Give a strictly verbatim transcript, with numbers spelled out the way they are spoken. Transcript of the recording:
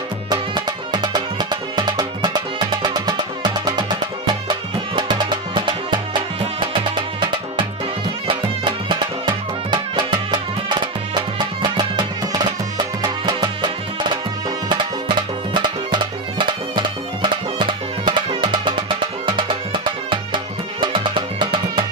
(no speech)